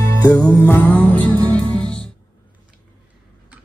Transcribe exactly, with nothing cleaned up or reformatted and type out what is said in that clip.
There were mountains.